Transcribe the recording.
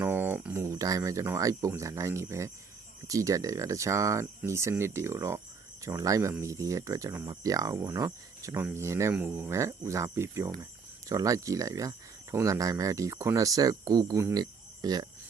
တော်မူတိုင်းပဲကျွန်တော်အဲ့ပုံစံတိုင်းနေပဲကြည့်တတ်တယ်ဗျာ။တခြားနည်းစနစ်တွေကိုတော့ကျွန်တော်လိုက်မမီသေးတဲ့အတွက်ကျွန်တော်မပြဘူးပေါ့နော်ကျွန်တော်မြင်တဲ့မူကိုပဲဦးစားပေးပြောမယ်ကျွန်တော်လိုက်ကြည့်လိုက်ဗျာ။ထုံးစံတိုင်းပဲဒီ89ခုနှစ်ရဲ့။